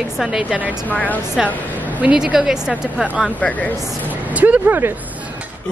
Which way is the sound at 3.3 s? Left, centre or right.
Centre.